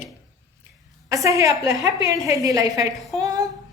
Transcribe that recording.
असं हे आपलं happy and healthy life at home.